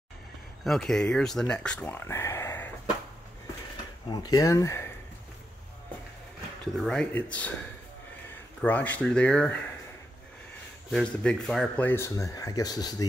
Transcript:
Okay, here's the next one. Walk in. To the right, it's garage through there. There's the big fireplace, and I guess this is the